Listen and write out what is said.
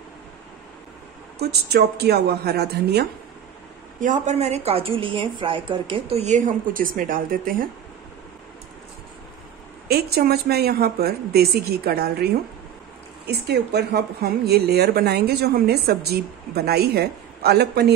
कुछ चॉप किया हुआ हरा धनिया। यहाँ पर मैंने काजू लिए हैं फ्राई करके, तो ये हम कुछ इसमें डाल देते हैं। एक चम्मच मैं यहाँ पर देसी घी का डाल रही हूँ। इसके ऊपर अब हम ये लेयर बनाएंगे जो हमने सब्जी बनाई है पालक पनीर।